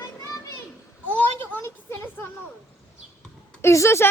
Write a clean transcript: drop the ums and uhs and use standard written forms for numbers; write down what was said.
O önce 12 sene sonra olur. Yusuf sen.